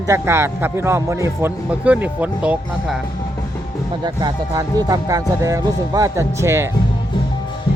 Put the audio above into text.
รยากาศครับพี่น้องเมื่อนี้ฝนเมื่อคืนนี่ฝนตกนะคะ บรรยากาศสถานที่ทำการแสดงรู้สึกว่าจะแฉะ